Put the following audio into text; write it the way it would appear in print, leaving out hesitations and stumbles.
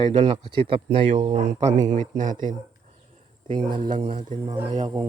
Idol, nakasit up na yung pamingwit natin. Tingnan lang natin mamaya kung